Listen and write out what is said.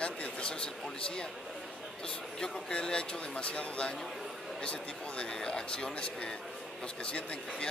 Y el tercero es el policía. Entonces yo creo que le ha hecho demasiado daño ese tipo de acciones que los que sienten que pierden.